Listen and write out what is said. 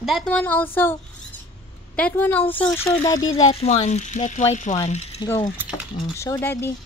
That one also. That one also. Show Daddy that one. That white one. Go. Show Daddy.